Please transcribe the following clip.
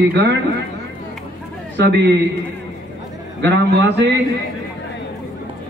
गण, सभी ग्रामवासी।